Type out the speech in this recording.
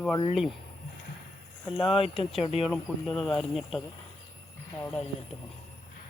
വള്ളിയും എല്ലാ ഐറ്റം ചെടികളും പുല്ലൊക്കെ അരിഞ്ഞിട്ടത് അവിടെ അരിഞ്ഞിട്ട്.